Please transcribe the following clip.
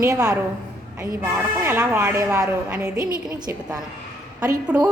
వినేవారు, ఈ వాడకం ఎలా వాడేవారు అనేది మీకు నేను చెబుతాను. మరి ఇప్పుడు.